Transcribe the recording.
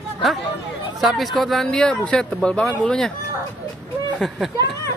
Hah? Sapi Skotlandia, buset, tebal banget bulunya.